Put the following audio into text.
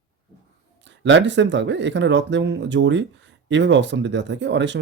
লাইনটি সেম থাকবে, এখানে রত্ন এবং জৌরি এইভাবে অপশনটি দেওয়া থাকে। অনেক সময়।